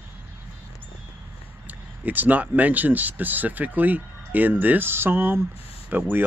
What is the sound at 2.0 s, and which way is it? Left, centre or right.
Speech, right.